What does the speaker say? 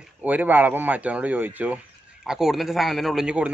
ഒരു വളവൻ മറ്റവനോട് ചോദിച്ചു, ആ കൂടുന്ന സാധനത്തിനുള്ളൂ ഇനി കൂടുന്ന.